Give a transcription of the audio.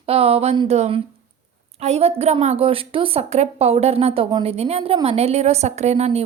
ಒಂದು 50 ಗ್ರಾಮ್ ಆಗೋಷ್ಟು ಸಕ್ಕರೆ ಪೌಡರ್ನ ತೊಗೊಂಡಿದ್ದೀನಿ. ಅಂದರೆ ಮನೇಲಿರೋ ಸಕ್ಕರೆನ ನೀವು.